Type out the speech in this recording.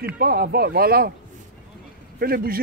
Pas, voilà. Fais-les bouger.